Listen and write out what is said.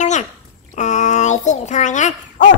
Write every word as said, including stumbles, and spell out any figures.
Nha. Ờ, xịn sò nhá. Ô.